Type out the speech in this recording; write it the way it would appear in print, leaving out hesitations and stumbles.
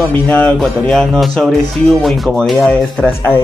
Combinado ecuatoriano sobre si hubo incomodidades tras